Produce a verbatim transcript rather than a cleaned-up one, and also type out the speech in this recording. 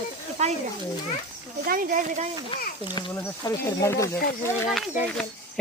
বলে সারি সারি নারকেল গাছ।